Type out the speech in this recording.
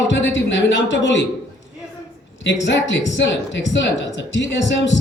Alternative না, আমি নামটা বলি। Exactly, excellent, excellent. আচ্ছা, TSMC।